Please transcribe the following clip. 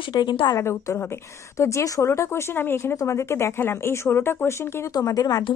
সেটাই কিন্তু আলাদা উত্তর হবে। তো যে 16টা কোয়েশ্চেন আমি এখানে তোমাদেরকে দেখালাম, এই 16টা কোয়েশ্চেন কিন্তু তোমাদের মাধ্যমিক।